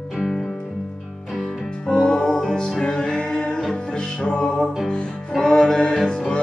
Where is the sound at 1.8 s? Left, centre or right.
Centre.